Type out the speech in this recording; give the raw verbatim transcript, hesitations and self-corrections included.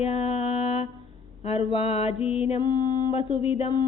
അർവാചീനം വസുവിദം.